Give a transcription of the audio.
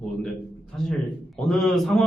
뭐 근데 사실 어느 상황.